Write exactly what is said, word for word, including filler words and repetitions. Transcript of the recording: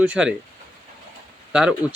অনুসারে তার।